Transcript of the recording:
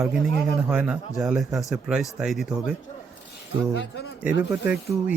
Bargaining এখানে হয় না, যা লেখা আছে প্রাইস তাই দিতে হবে। তো এই ব্যাপারটা একটু।